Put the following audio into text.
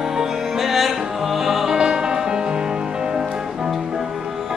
Mercat.